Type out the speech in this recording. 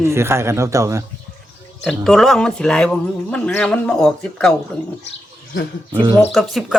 คล้ายๆ กันกับเจ้าไหม กันตัวรองมันสิหลายบ่ มันหามันมาออก 19 16 กับ 19